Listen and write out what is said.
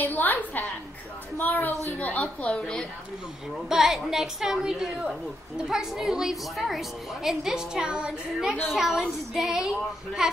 A life hack. Tomorrow we will upload it. But next time we do, the person who leaves first in this challenge, the next challenge, they have